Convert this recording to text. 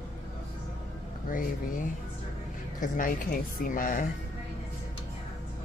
Gravy, because now you can't see my.